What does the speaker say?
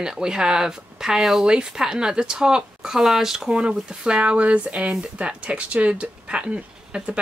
We have pale leaf pattern at the top, collaged corner with the flowers, and that textured pattern at the